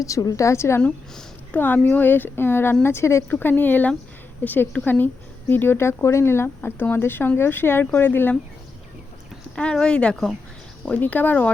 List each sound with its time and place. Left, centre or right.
0.0 s a woman's voice: left
1.5 s speech: left
3.2 s speech: left
9.6 s speech: centre